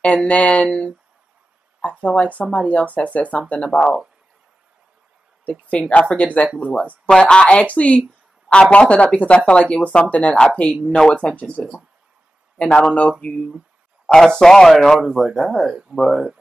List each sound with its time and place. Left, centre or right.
0.0 s speech: left
3.7 s speech: centre
5.5 s speech: left
12.5 s speech: left
14.0 s speech: centre